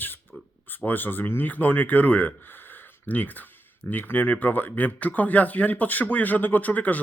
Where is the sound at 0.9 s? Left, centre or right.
Left.